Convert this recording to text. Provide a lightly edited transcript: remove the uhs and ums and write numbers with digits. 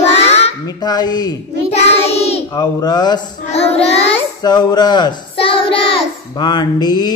मिठाई, मिठाई, औरस, औरस, चौरस, चौरस, भांडी.